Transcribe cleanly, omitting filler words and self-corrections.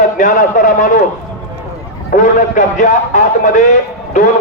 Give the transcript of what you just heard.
ज्ञान असणारा माणूस पूर्ण कब्जा आतमध्ये दोन.